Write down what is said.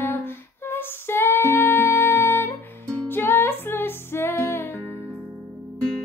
Listen, just listen.